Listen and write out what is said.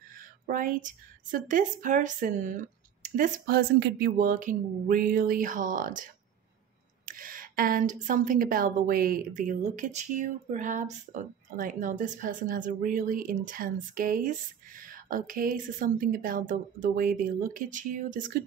right? So this person could be working really hard. And something about the way they look at you, perhaps, like now this person has a really intense gaze. Okay, so something about the way they look at you. This could